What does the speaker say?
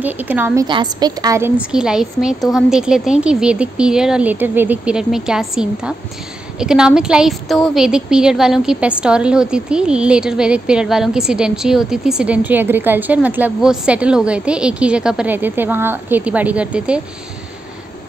Economic aspect Aryans की life में, तो हम देख लेते हैं कि वैदिक पीरियड और लेटर वैदिक पीरियड में क्या सीन था। इकोनॉमिक लाइफ तो वैदिक पीरियड वालों की पेस्टोरल होती थी, लेटर वैदिक पीरियड वालों की सीडेंट्री होती थी। सीडेंट्री एग्रीकल्चर मतलब वो सेटल हो गए थे, एक ही जगह पर रहते थे, वहाँ खेती बाड़ी करते थे।